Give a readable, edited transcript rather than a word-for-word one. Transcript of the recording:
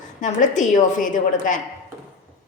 നമ്മൾ തീ ഓഫ് ചെയ്ത് കൊടുക്കാൻ.